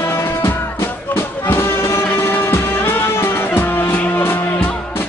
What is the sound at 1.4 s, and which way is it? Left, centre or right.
Music, left.